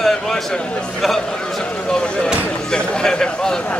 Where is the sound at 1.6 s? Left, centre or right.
Centre.